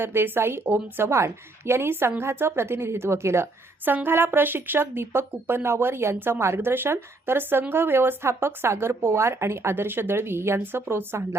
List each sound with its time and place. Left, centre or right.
0.0 s speech: right
3.8 s speech: right